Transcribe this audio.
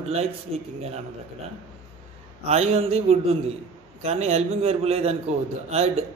Like speaking అని అన్నది. అక్కడ ఐ ఉంది, వుడ్ ఉంది, కానీ హెల్పింగ్ వెర్బ్ లేదనుకోవద్దు. ఐడ్.